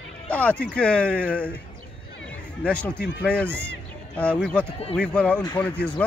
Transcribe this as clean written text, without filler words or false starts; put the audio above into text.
I think national team players, we've got our own quality as well.